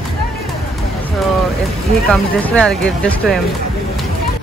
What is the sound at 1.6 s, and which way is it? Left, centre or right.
Speech, centre.